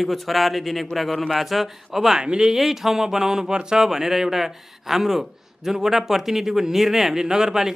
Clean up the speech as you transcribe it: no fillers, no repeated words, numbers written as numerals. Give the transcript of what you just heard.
छोराहरूले दिने कुरा गर्नुभएको छ। अब हामीले यही ठाउँमा बनाउनु पर्छ भनेर एउटा हाम्रो जुन वडा प्रतिनिधिको निर्णय हामीले नगरपालिका।